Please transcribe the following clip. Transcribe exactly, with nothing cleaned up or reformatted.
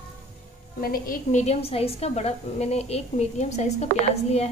मैंने एक medium size का बड़ा मैंने एक मीडियम साइज़ का प्याज लिया है।